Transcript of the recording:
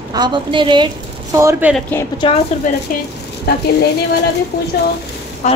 आप अपने रेट 100 रुपये रखें, 50 रुपये रखें, ताकि लेने वाला भी खुश हो। और।